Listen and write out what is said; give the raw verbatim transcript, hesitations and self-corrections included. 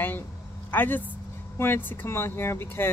I just wanted to come on here because.